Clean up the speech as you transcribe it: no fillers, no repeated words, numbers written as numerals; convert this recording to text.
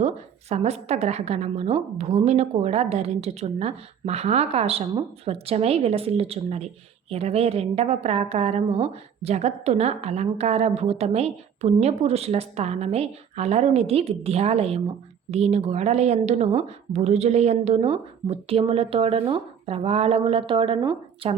సమస్త గ్రహగణమును భూమిని కూడా ధరించుచున్న మహాకాశము స్వచ్ఛమై విలసిల్లుచున్నది. 22వ ప్రాకారము జగత్తున అలంకారభూతమై పుణ్యపురుషుల స్థానమై అలరునిది విద్యాలయము. దీని గోడలయందును బురుజులయందును ముత్యములతోడను ప్రవాళములతోడను.